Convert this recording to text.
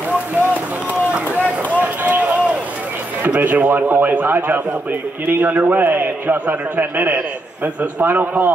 Division I boys high jump will be getting underway in just under 10 minutes. This is final call.